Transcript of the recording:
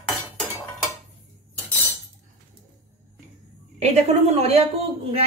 ଏଇ ଦେଖନ୍ତୁ, ମୁଁ ନଡ଼ିଆକୁ।